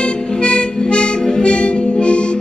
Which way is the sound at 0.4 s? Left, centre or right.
Left.